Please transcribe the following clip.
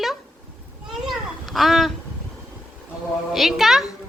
ఇంకా?